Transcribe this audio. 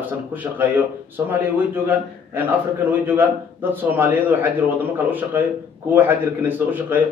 Ku shaqeeyo Soomaaliya way joogaan, African way joogaan. Dad Soomaaliyeed waxaa jira wadamo kale u shaqeeyo, kuwa waxaa jira kiniisada u shaqeeyo.